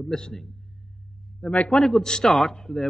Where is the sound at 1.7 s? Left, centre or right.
Centre.